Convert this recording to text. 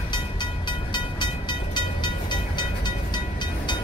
(no speech)